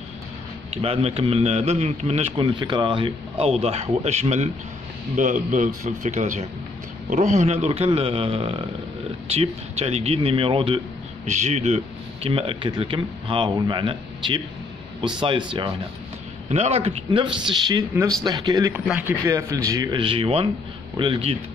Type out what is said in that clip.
كي بعد ما كملنا هذا، نتمنى تكون الفكرة راهي أوضح واشمل في الفكرة تاعكم. نروحوا هنا دركا ال type تاع les guides numéro 2 G 2، كما أكدت لكم ها هو المعنى type وال size تاعو هنا. هنا راك نفس الشيء، نفس الحكاية اللي كنت نحكي فيها في ال G 1 ولا ال guide.